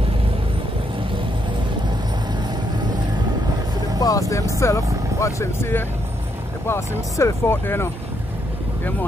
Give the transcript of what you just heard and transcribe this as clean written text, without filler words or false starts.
See the boss himself, watch him, see there? The boss himself out there, you know. Yeah, man.